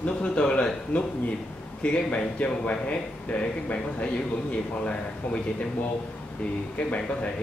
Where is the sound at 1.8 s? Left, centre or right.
Left.